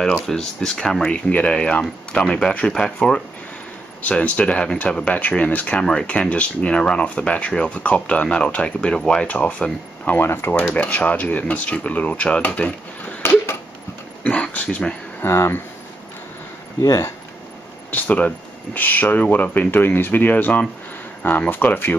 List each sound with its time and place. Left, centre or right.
0.0 s speech: centre
4.0 s speech: left
10.2 s speech: left
10.7 s speech: left
13.2 s a sound: left
14.2 s a sound: left
15.2 s speech: left
17.9 s speech: left